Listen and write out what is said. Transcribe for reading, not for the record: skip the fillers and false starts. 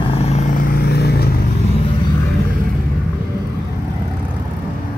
(no speech)